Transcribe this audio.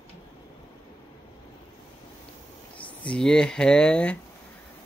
ये है।